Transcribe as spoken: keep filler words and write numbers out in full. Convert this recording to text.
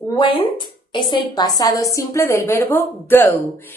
Went es el pasado simple del verbo go.